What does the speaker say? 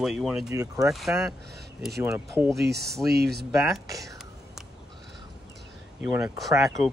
What you want to do to correct that is you want to pull these sleeves back. You want to crack open.